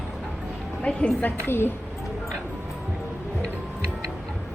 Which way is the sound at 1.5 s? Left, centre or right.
Left.